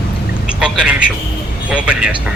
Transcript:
ఒక్క నిమిషం, ఓపెన్ చేస్తాను.